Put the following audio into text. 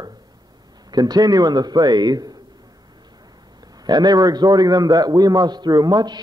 Continue in the faith. And they were exhorting them that we must through much